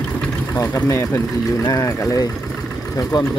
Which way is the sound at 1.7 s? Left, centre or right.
Left.